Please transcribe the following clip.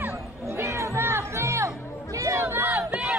Kill the bill! Kill the bill!